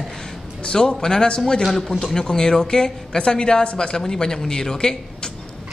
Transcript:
So, kepada anda semua, jangan lupa untuk menyokong Aero, okay? Kamsahamnida sebab selama ni banyak mengundi Aero, okay?